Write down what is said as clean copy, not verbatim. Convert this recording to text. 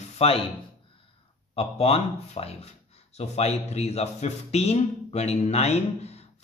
5 upon 5. So 5 3 is a 15, 29.